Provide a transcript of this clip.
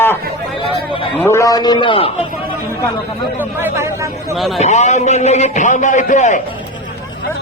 मुलांना थांब म्हणलं की थांबायचंय.